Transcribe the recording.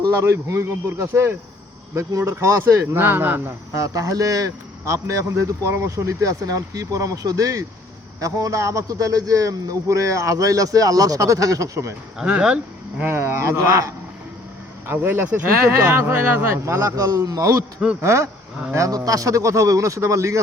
আল্লাহর ওই ভূমিকম্পের কাছে ভাই কোনোটার খাওয়া আছে? না না না। হ্যাঁ, তাহলে আপনি এখন যেহেতু পরামর্শ নিতে আছেন, এখন কি পরামর্শ দেই? এখন আমার তো তাহলে যে উপরে আজরাইল আছে, আল্লাহর সাথে থাকে সবসময়। আজরাইল? হ্যাঁ, আজরাইল আছে, শুনছেন তো? হ্যাঁ, আজরাইল, আজরাইল। মালাকাল মাউত। হ্যাঁ, এখন তো তার সাথে কথা হবে, ওনার সাথে আমার লিঙ্ক।